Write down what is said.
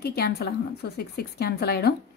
Cancel ஆகணும். So 6 6 cancel ஆகிடும்.